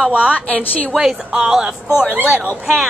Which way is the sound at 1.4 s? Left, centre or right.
Centre.